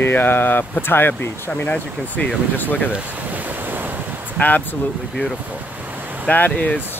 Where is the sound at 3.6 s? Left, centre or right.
Right.